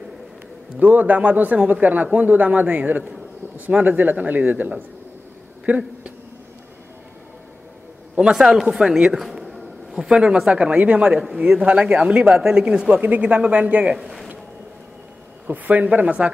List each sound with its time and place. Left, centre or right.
0.7 s speech: right
8.2 s speech: centre
9.2 s a sound: centre
10.0 s speech: centre
10.3 s speech: centre
10.6 s speech: right
13.9 s speech: centre
15.4 s speech: right